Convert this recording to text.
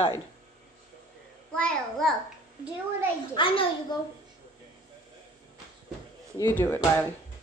Lila, look. Do what I do. I know you go. You do it, Riley.